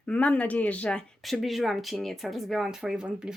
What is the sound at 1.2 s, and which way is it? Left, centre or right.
Speech, centre.